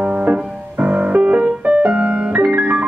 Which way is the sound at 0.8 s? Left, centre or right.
Right.